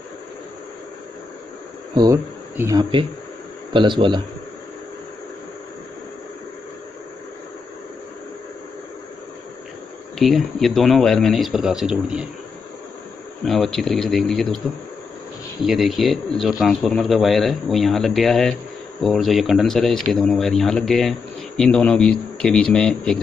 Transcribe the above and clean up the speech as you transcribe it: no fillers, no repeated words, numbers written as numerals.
और यहाँ पे प्लस वाला, ठीक है। ये दोनों वायर मैंने इस प्रकार से जोड़ दिए हैं। आप अच्छी तरीके से देख लीजिए दोस्तों। ये देखिए जो ट्रांसफार्मर का वायर है वो यहाँ लग गया है और जो ये कंडेंसर है इसके दोनों वायर यहाँ लग गए हैं। इन दोनों के बीच में एक